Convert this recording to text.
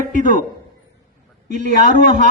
ಇದು ಇಲ್ಲಿ ಯಾರೂ.